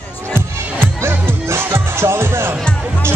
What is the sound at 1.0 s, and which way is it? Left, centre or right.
Music, right.